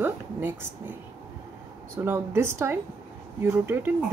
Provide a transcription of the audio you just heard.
The next nail. So now this time you rotate in.